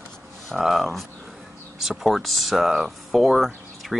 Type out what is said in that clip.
Supports 4 3.